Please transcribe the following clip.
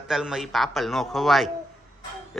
અત્યારમાં એ પાપલ ન ખવાય.